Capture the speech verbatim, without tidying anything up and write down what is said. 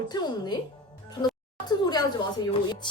태웠네? 존나 같은 소리 하지 마세요.